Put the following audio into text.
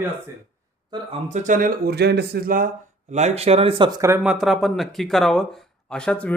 असेल तर आमचं चॅनेल ऊर्जा इंडस्ट्रीजला लाईक, शेअर आणि सबस्क्राईब मात्र आपण नक्की करावं. अशाच.